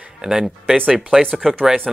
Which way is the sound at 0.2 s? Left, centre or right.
Centre.